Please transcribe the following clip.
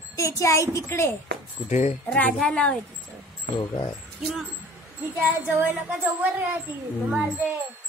त्याची आई तिकडे. कुठे? राधा नाव आहे तिचं. हो काय? ती तिच्या जवळ नका जवळ ती मारते.